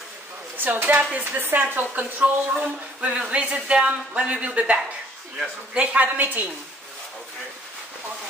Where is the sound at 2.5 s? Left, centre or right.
Centre.